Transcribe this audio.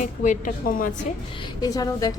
ওয়েটটা কম আছে। এছাড়াও দেখেন।